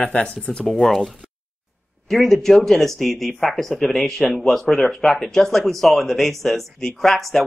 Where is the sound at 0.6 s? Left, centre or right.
Centre.